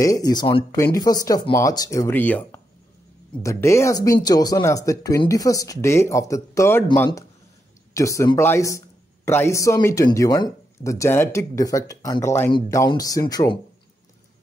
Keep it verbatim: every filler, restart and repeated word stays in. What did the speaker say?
Is on twenty-first of March every year. The day has been chosen as the twenty-first day of the third month to symbolize trisomy twenty-one, the genetic defect underlying Down syndrome.